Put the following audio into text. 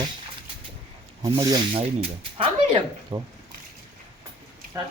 હમણાં નાઈ નહીં જાય. હા, મીડિયમ. તો.